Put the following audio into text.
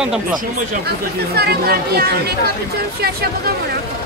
Întâmplat? Deci nu mă ce am făcut Am sărat piciorul și așa băgăm mâna.